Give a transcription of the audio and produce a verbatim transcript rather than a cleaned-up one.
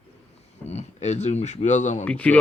Hı, Ezilmiş biraz ama. Bir kilo.